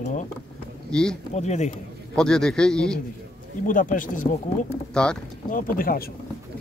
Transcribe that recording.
I? Po dwie dychy. Po dwie dychy i? I Budapeszty z boku. Tak. No, po dychaczu.